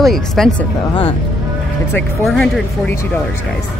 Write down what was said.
Really expensive though, huh? It's like $442, guys.